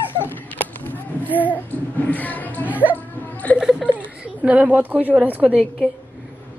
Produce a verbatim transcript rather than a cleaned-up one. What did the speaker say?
ना मैं बहुत खुश हो रहा हूँ इसको देख के।